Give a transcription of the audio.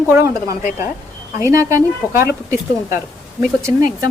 కూడా ఉండదు మన పేట, అయినా కానీ పుకార్లు పుట్టిస్తూ ఉంటారు. మీకు చిన్న ఎగ్జాంపుల్.